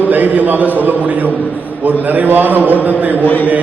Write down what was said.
தைரியமாக சொல்ல முடியும், ஒரு நிறைவான ஓட்டத்தை ஓடினேன்.